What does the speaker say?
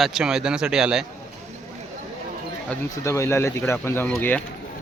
आजच्या मैदानासाठी आलाय. अजून सुद्धा बैल आले तिकडे, आपण जाऊन बघूया.